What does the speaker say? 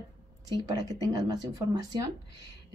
¿Sí? Para que tengas más información.